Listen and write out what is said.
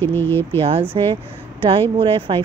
के लिए ये प्याज है। टाइम हो रहा है 5।